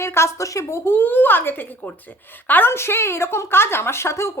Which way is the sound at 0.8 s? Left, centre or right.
Left.